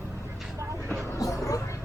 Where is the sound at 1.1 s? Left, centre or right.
Left.